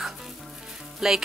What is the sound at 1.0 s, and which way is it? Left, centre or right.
Frying, centre.